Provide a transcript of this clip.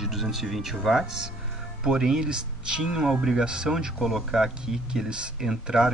De 220 watts, porém eles tinham a obrigação de colocar aqui que eles entraram.